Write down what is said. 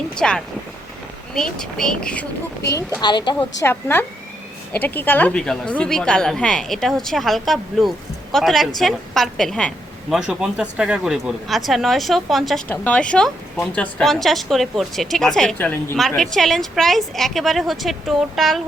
4, mint pink, শুধু pink. আর এটা হচ্ছে আপনার, এটা কি colour? Ruby colour, silver ruby colour. Ruby। হ্যাঁ, এটা হচ্ছে হালকা ব্লু। কত রাখছেন? Purple Colour। Purple, হ্যাঁ। 950 টাকা করে পড়বে। আচ্ছা, 950 টাকা, 900 50 টাকা। 50 করে পড়ছে, ঠিক আছে। Market challenging price। market Challenge price একেবারে হচ্ছে টোটাল।